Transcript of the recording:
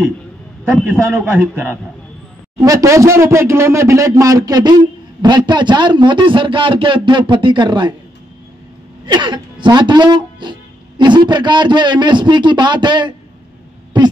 तब किसानों का हित करा था। वो 200 रुपए किलो में ब्लैक मार्केटिंग भ्रष्टाचार मोदी सरकार के उद्योगपति कर रहे हैं। साथियों, इसी प्रकार जो एमएसपी की बात है,